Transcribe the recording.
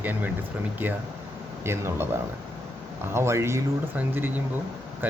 വേണ്ടി ശ്രമിക്കുക എന്നുള്ളതാണ്. ആ വഴിയിലൂടെ സഞ്ചരിക്കുമ്പോൾ.